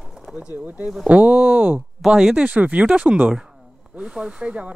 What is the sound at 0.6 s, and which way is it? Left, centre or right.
Speech, right.